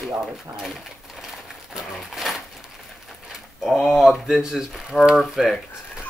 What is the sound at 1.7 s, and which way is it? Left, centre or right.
Pigeon, centre.